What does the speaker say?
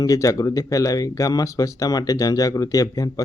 અંગે જાગૃતિ ફેલાવી, ગામમાં સ્વચ્છતા માટે જનજાગૃતિ અભિયાન.